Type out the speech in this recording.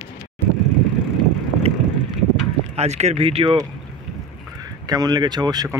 আজকের ভিডিও কেমন লেগেছে অবশ্যই।